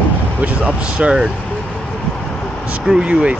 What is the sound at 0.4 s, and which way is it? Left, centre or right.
Speech, right.